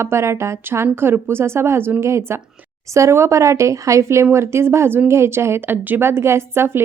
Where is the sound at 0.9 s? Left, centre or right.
Right.